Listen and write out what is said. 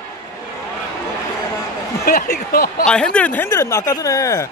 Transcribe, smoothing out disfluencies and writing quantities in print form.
뭐야 이거? 아, 핸들은 아까 전에.